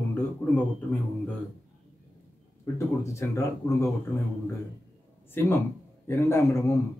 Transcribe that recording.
உண்டு, குடும்ப ஒற்றுமை உண்டு. விட்டு கொடுத்து சென்றால் குடும்ப ஒற்றுமை உண்டு. சிம்மம் இரண்டாம் இடமும்.